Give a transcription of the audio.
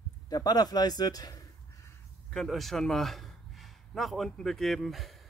Der Butterfly Sit. Könnt euch schon mal nach unten begeben.